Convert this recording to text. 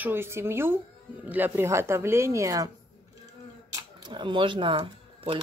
Большую семью для приготовления можно пользоваться.